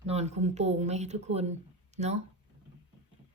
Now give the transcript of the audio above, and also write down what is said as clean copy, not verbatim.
นอนคุมโปงไหมคะทุกคนเนาะ